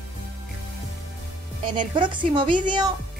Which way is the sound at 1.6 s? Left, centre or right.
Centre.